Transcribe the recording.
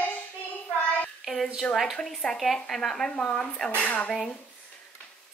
It is July 22nd. I'm at my mom's and we're having